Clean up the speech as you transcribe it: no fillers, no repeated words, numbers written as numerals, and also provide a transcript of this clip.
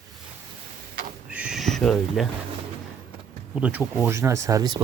Şöyle. Bu da çok orijinal servis.